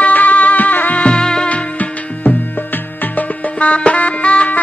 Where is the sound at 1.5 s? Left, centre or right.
Left.